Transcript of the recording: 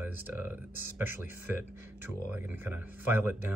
specially fit tool. I can kind of file it down.